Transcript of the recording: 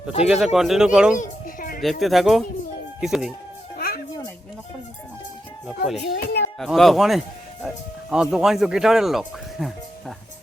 তো ঠিক আছে, কন্টিনিউ করো, দেখতে থাকো। কিছু দিই। আমার দোকানে তো গিটারের লোক।